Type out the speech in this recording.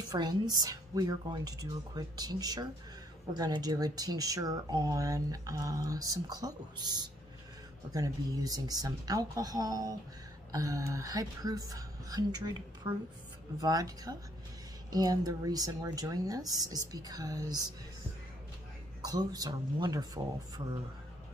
Friends, we are going to do a quick tincture. We're going to do a tincture on some clothes. We're going to be using some alcohol, high proof, 100 proof vodka. And the reason we're doing this is because cloves are wonderful for